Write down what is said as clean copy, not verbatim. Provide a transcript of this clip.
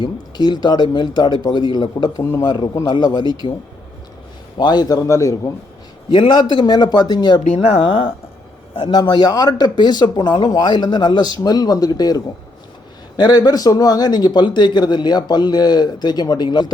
கீழ்த்தாடை மேல்தாடை பகுதிகளில் கூட புண்ணு மாதிரி இருக்கும், நல்லா வலிக்கும், வாயை திறந்தாலே இருக்கும். எல்லாத்துக்கும் மேலே பார்த்தீங்க அப்படின்னா நம்ம யார்கிட்ட பேச போனாலும் வாயிலேருந்து நல்ல ஸ்மெல் வந்துக்கிட்டே இருக்கும். நிறைய பேர் சொல்லுவாங்க, நீங்கள் பல் தேய்க்கிறது இல்லையா, பல் தேய்க்க மாட்டீங்களா?